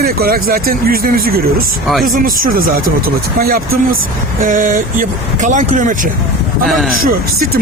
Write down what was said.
Direkt olarak zaten yüzdemizi görüyoruz. Aynen. Hızımız şurada zaten otomatikman. Yaptığımız kalan kilometre. Ama şu City.